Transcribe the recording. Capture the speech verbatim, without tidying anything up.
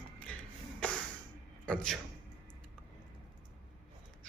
আচ্ছা।